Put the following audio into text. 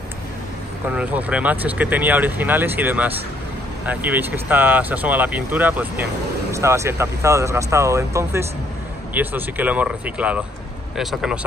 Con los remaches que tenía originales y demás. Aquí veis que se asoma la pintura, pues bien, estaba así el tapizado desgastado de entonces, y esto sí que lo hemos reciclado. Eso que nos